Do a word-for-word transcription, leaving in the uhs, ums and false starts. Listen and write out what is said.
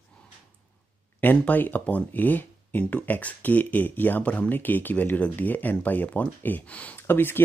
N pi upon A into x K A, यहाँ पर हमने के की वैल्यू रख दी है N pi upon ए। अब इसकी।